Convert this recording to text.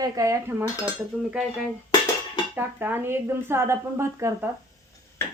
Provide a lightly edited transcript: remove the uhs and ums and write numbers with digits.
काय काय आयटम असतात, तर तुम्ही काय काय टाकता आणि एकदम साधा पण भात करतात.